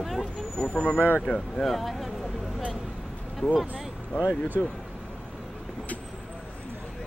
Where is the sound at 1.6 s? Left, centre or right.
Centre.